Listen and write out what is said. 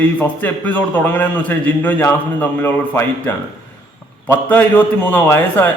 ഈ first episode തുടങ്ങണമെന്ന് വെച്ചാൽ ജിന്റോയും ജാസ്മിനും തമ്മിലുള്ള ഒരു ഫൈറ്റാണ്. 10-23 വയസ്സ്.